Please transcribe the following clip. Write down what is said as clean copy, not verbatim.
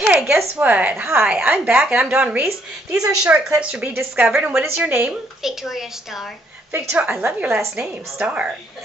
Okay, guess what? Hi, I'm back and I'm Dawn Reese. These are short clips for Be Discovered. And what is your name? Victoria Starr. Victoria, I love your last name, Starr.